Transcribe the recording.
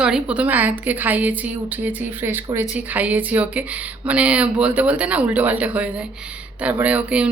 Sorry, প্রথমে আয়াতকে খাইয়েছি, উঠিয়েছি, ফ্রেশ করেছি, খাইয়েছি ওকে, মানে বলতে বলতে না উল্টো পাল্টে হয়ে যায়। তারপরে ওকে।